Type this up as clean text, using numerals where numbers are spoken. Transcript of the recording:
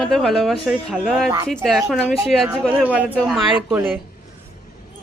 তো ভালোবাসায় ভালো আছি। তো এখন আমি শুয়ে আছি কোথায় বলো তো? মায়ের কোলে।